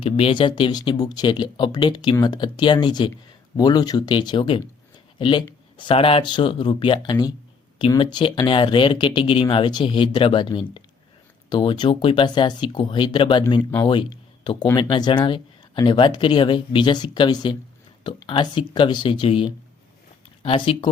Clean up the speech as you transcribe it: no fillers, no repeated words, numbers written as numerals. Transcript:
કે 2023ની બુક છે, એટલે અપડેટ કિંમત અત્યારની જે બોલું છું તે છે, ઓકે. એટલે 850 રૂપિયા આની કિંમત છે અને આ રેર કેટેગરીમાં આવે છે, હૈદરાબાદ મિન્ટ. તો જો કોઈ પાસે આ સિક્કો હૈદરાબાદ મિન્ટમાં હોય તો કોમેન્ટમાં જણાવે. અને વાત કરીએ હવે બીજા સિક્કા વિશે, તો આ સિક્કા વિશે જોઈએ. આ સિક્કો.